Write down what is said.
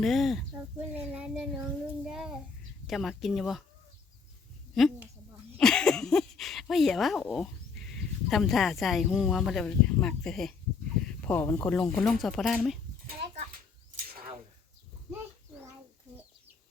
เด้อ ขอบคุณหลายๆเด้อน้องลุงเด้อ จะมากินอยู่บ่ ว่าอย่าว่าโอ้ ทำท่าใส่หัวมาแล้วมักแท้ๆ พ่อมันคนลงคนลงสอบพอได้ไหม แล้วก็ นี่อะไร